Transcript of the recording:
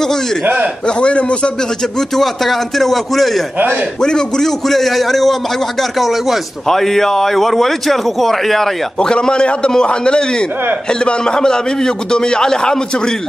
Wuxuu yidhi Madaxweyne Muuse Bixi Jabuuti waa tagaa, hantina waa ku leeyahay, weliba guryuhu ku leeyahay. Aniga waa maxay wax gaarka oo laygu haysto? Hayaay, war weli jeelku ku hor ciyaaraya. Oo kalamaanay, haddama waxaadna leedihiin Xildhibaan Maxamed Abiib iyo Guddoomiye Cali Xaamud Jibriil.